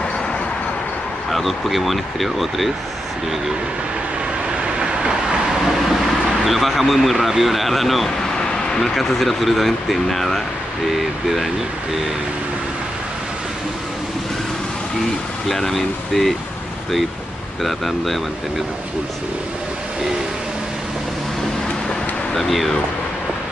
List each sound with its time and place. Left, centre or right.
1.3 s speech: centre
4.7 s vehicle: centre
5.9 s speech: centre
8.4 s a sound: centre
8.9 s speech: centre
15.4 s speech: centre
17.6 s speech: centre
22.3 s speech: centre